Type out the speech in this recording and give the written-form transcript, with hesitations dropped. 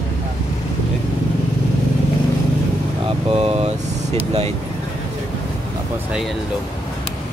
Okay. Tapos headlight. Tapos high and low.